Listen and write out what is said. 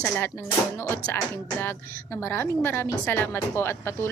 Sa lahat ng nanonood sa aking vlog na maraming maraming salamat po at patuloy.